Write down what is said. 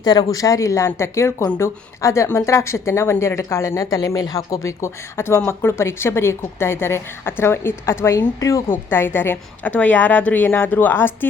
ಥರ ಹುಷಾರಿಲ್ಲ ಅಂತ ಕೇಳಿಕೊಂಡು ಅದು ಮಂತ್ರಾಕ್ಷತೆನ ಒಂದೆರಡು ಕಾಳನ್ನು ತಲೆ ಮೇಲೆ ಹಾಕ್ಕೋಬೇಕು. ಅಥವಾ ಮಕ್ಕಳು ಪರೀಕ್ಷೆ ಬರೆಯೋಕ್ಕೆ ಹೋಗ್ತಾ ಇದ್ದಾರೆ, ಅಥವಾ ಇಂಟರ್ವ್ಯೂಗೆ ಹೋಗ್ತಾ ಇದ್ದಾರೆ, ಅಥವಾ ಯಾರಾದರೂ ಏನಾದರೂ ಆಸ್ತಿ.